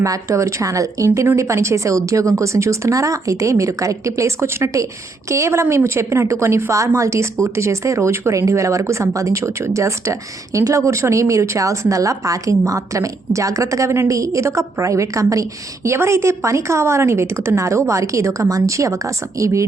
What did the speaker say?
Back to our channel. ఇంటి నుండి పనిచేసే ఉద్యోగం కోసం చూస్తున్నారా? అయితే మీరు కరెక్ట్ ప్లేస్కి వచ్చినట్టే. కేవలం మేము చెప్పినట్టు కొన్ని ఫార్మాలిటీస్ పూర్తి చేస్తే రోజుకు 2000 వరకు సంపాదించవచ్చు. జస్ట్ ఇంట్లో కూర్చొని మీరు చేయాల్సిందల్లా ప్యాకింగ్ మాత్రమే. జాగ్రత్తగా వినండి, ఇదొక ప్రైవేట్ కంపెనీ. ఎవరైతే పని కావాలని వెతుకుతున్నారో వారికి ఇదొక మంచి అవకాశం. ఈ